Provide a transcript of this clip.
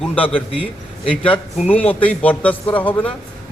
গুন্ডাগর্দি এইটা কোনো মতেই বরদাস্ত করা হবে না।